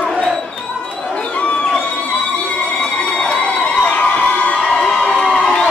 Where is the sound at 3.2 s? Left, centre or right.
Left.